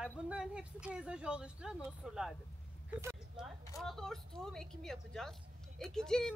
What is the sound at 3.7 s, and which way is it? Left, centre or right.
Speech, centre.